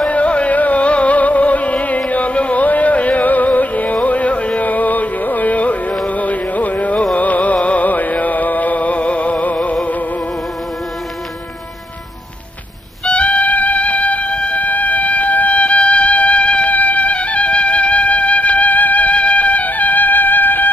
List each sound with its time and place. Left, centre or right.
0.0 s music: left
13.0 s music: left